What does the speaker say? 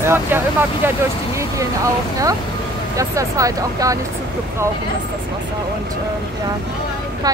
Kommt ja immer wieder durch die Medien auch, ne? Dass das halt auch gar nicht zu gebrauchen ist, das Wasser. Und ja.